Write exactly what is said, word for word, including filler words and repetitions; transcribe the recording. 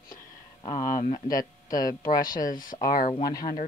Um, that the brushes are one hundred.